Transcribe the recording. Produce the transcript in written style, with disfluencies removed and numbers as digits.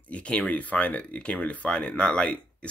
You can't really find it. You can't really find it. Not like it's